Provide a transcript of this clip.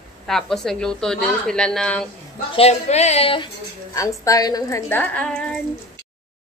Tapos nagluto din sila ng, syempre, ang star ng handaan.